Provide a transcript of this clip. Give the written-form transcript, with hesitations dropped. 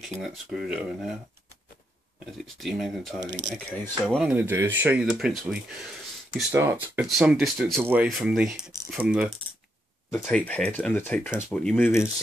That screwdriver now as it's demagnetizing. Okay, so what I'm going to do is show you the principle. You start at some distance away from the tape head and the tape transport. You move in